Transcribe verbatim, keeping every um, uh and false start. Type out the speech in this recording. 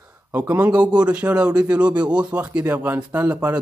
او که موږ وګورو شل اوریزې لوبې اوس وخت کې د افغانستان لپاره.